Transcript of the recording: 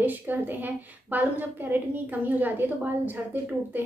करते हैं। बालों में जब केराटिन की कमी हो जाती है तो बाल झड़ते टूटते।